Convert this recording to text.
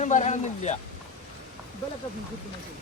പറയാനൊന്നുമില്ല.